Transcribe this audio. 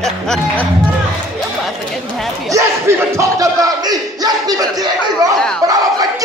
Yes, people talked about me. Yes, people did me wrong, but I don't forget.